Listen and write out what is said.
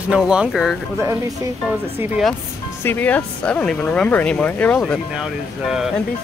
No longer, was it NBC? What was it, CBS? CBS? I don't even remember anymore. Irrelevant. Now it is NBC.